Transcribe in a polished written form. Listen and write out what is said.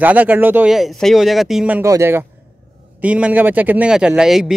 ज़्यादा कर लो तो ये सही हो जाएगा, 3 मन का हो जाएगा। 3 मन का बच्चा कितने का चल रहा है? एक।